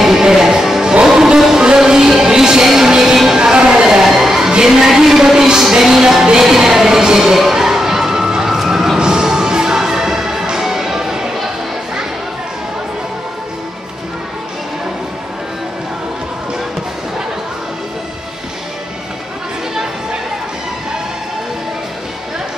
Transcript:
Ол курдук ыаллыы Бүлүүчээн нэһилиэгин аҕа баһылыга Геннадий Рудольфович Данилов бэйэтин эҕэрдэтин тиэрдэр.